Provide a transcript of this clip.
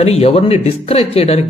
ఎవరిని డిస్కరేజ్ చేయడానికి.